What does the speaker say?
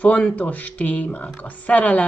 Fontos témák a szerelem,